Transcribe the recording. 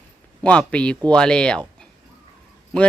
งัวปีกว่าแล้ว